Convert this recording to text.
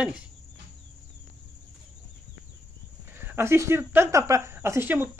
Dane-se. Assistimos